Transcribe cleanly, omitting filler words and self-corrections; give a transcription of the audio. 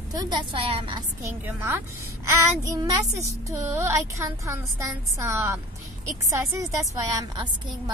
Too. That's why I'm asking your mom. And in maths too, I can't understand some exercises. That's why I'm asking.